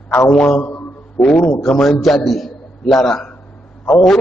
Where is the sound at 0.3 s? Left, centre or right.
Centre.